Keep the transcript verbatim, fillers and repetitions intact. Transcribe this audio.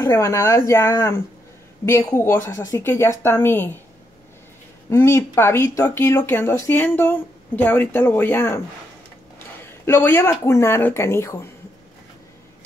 Rebanadas ya bien jugosas. Así que ya está mi, mi pavito aquí, lo que ando haciendo. Ya ahorita lo voy a, lo voy a vacunar al canijo.